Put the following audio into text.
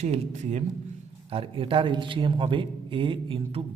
LCM, আর এটার LCM হবে এ into.